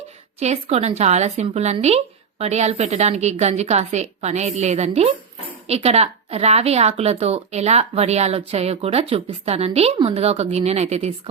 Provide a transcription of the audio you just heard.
చేసుకోవడం చాలా సింపుల్ అండి. వడియాలు పెట్టడానికి గంజి కాసే పనే లేదండి. ఇక్కడ రావి ఆకులతో ఎలా వడియాలు వచ్చాయో కూడా చూపిస్తానండి. ముందుగా ఒక గిన్నెనైతే తీసుకో.